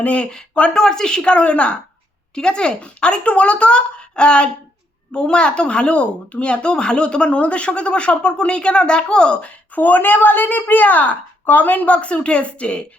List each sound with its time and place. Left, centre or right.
0.0 s speech: left
0.7 s speech: centre; by 1.8 s left
2.3 s speech: left
9.4 s a woman's voice: left